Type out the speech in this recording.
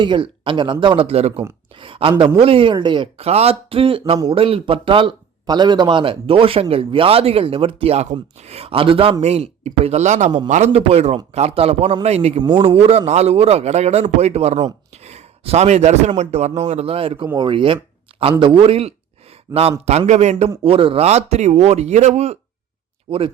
அங்கே நந்தவனத்தில் இருக்கும். அந்த மூலிகைகளுடைய காற்று நம் உடலில் பற்றால் பலவிதமான தோஷங்கள், வியாதிகள் நிவர்த்தியாகும். அதுதான் மெயின். இப்போ இதெல்லாம் நம்ம மறந்து போயிடுறோம். கார்த்தால போனோம்னா இன்றைக்கி 3 ஊரோ 4 ஊரோ கடகடன்னு போயிட்டு வரணும், சாமியை தரிசனம் பண்ணிட்டு வரணுங்கிறதுலாம் இருக்கும் ஒழிய அந்த ஊரில் நாம் தங்க வேண்டும். ஒரு ராத்திரி ஓர் இரவு ஒரு